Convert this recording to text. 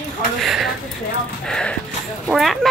We're at